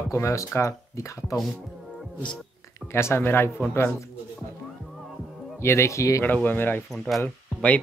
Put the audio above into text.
आपको मैं उसका दिखाता हूँ उस कैसा है मेरा आईफोन 12। ये देखिए पड़ा हुआ है मेरा आईफोन 12 भाई।